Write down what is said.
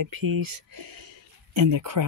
Peace, and the crowd.